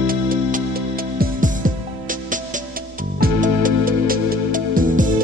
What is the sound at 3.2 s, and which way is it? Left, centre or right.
Music, right.